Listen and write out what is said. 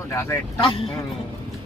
Ndase tok.